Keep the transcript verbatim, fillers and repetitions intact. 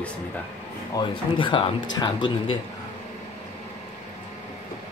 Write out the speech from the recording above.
있습니다. 어, 성대가 잘 안 붙는데.